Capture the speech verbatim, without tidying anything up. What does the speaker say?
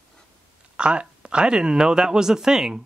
I, I didn't know that was a thing.